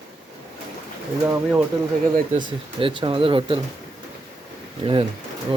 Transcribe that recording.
এই যে আমি হোটেল থেকে যাইতেছি, এই হচ্ছে আমাদের হোটেল। দেখেন।